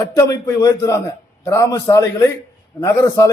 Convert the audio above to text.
கட்டமைப்பை உயர்த்துறாங்க. கிராம சாலைகளை நகர சாலை.